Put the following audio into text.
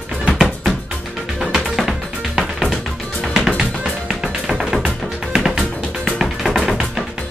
(no speech)